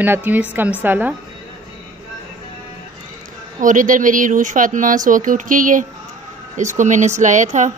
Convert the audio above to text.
बनाती हूँ इसका मसाला। और इधर मेरी रूश फातिमा सो के उठ गई है, इसको मैंने सुलाया था।